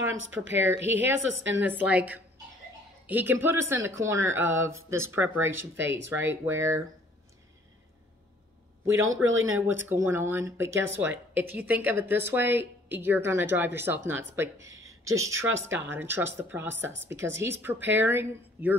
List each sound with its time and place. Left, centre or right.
0.1 s a woman's voice: right
1.6 s speech: centre
5.5 s a woman's voice: right
6.0 s speech: centre
8.8 s a man's voice: right
9.7 s speech: centre